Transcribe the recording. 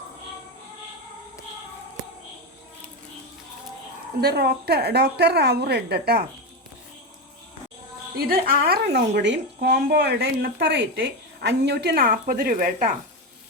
ഇത് doctor Rao red കേട്ടോ. ഇത് 6 എണ്ണവും കൂടിയും കോംബോയുടെ ഇന്നത്തെ റേറ്റ് 540 രൂപ കേട്ടോ.